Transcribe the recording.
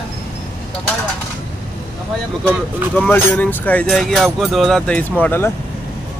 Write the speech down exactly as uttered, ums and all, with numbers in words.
मुकम्मल ट्यूनिंग सिखाई जाएगी आपको। दो हज़ार तेईस मॉडल है।